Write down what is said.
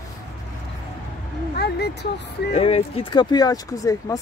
Anne tosluyor. Evet, git kapıyı aç Kuzey.